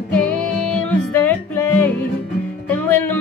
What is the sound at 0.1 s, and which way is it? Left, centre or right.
Music, centre.